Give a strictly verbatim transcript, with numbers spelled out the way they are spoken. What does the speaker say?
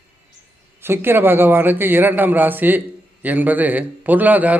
சுக்கிர பகவானுக்கு இரண்டாம் ராசி என்பது பொருளாதார.